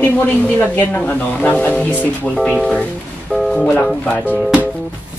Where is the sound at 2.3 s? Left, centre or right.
Centre.